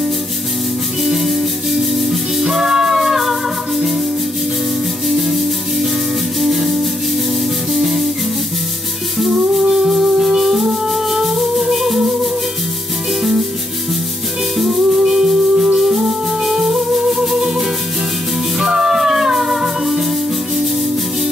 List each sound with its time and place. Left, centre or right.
1.0 s music: centre
5.0 s music: centre
9.8 s music: centre
14.7 s music: centre